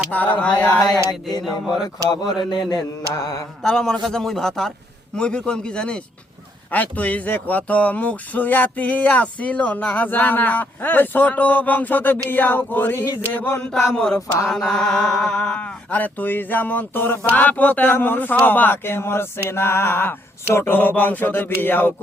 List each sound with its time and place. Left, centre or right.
0.1 s speech: left
0.7 s speech: left
2.0 s a sound: left
3.2 s speech: left
3.6 s a man's voice: centre; by 13.1 s left
13.7 s speech: centre
18.4 s a sound: left
20.5 s speech: left